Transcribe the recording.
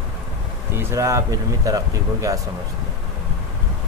तीसरा, आप इल्मी तरक्की को क्या समझते हैं?